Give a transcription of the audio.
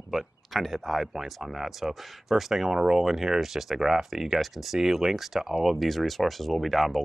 But kind of hit the high points on that. So first thing I want to roll in here is just a graph that you guys can see. Links to all of these resources will be down below.